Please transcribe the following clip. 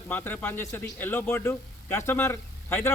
మాత్రమే పనిచేస్తుంది. Yellow board customer Hyderabad.